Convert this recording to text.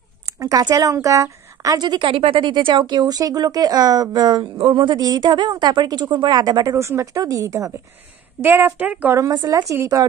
কাঁচা লঙ্কা, আর যদি কারি পাতা দিতে চাও কেউ, সেইগুলোকে ওর মধ্যে দিয়ে দিতে হবে এবং তারপরে কিছুক্ষণ পর আদা বাটা, রসুন বাটাটাও দিয়ে দিতে হবে। There after গরম মশলা, চিলি পাউডার।